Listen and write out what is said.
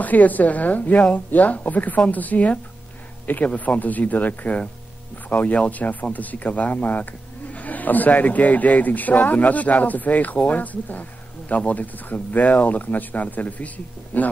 Geert zeggen, hè? Ja. Ja? Of ik een fantasie heb? Ik heb een fantasie dat ik mevrouw Jeltje haar fantasie kan waarmaken. Als zij de gay dating show op de nationale tv gooit, dan wordt het een geweldige nationale televisie. Nou.